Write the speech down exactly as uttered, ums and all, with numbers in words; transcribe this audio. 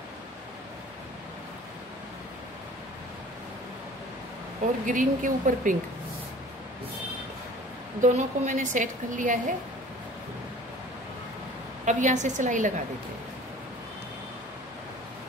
और ग्रीन के ऊपर पिंक, दोनों को मैंने सेट कर लिया है। अब यहाँ से सिलाई लगा देते हैं।